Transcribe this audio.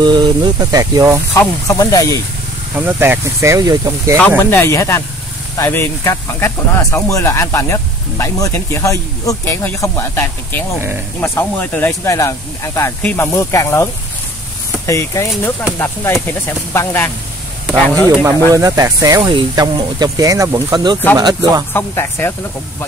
Nước nó tạt vô. Không, không vấn đề gì. Không, nó tạt xéo vô trong chén. Không vấn đề gì hết anh. Tại vì khoảng cách của nó là 60 là an toàn nhất. 70 thì nó chỉ hơi ướt chén thôi chứ không phải tạt chén luôn. Nhưng mà 60 từ đây xuống đây là an toàn. Khi mà mưa càng lớn thì cái nước nó đập xuống đây thì nó sẽ văng ra. Còn ví dụ mà mưa nó tạt xéo thì trong chén nó vẫn có nước nhưng mà ít đúng không? Không tạt xéo thì nó cũng